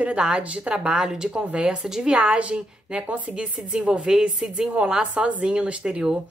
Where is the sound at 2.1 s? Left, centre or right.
Right.